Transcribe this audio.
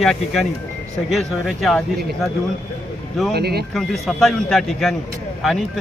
या ठिकाणी सगळे सोयऱ्याच्या आधी सूचना देऊन जो मुख्यमंत्री स्वतः येऊन त्या ठिकाणी आणि.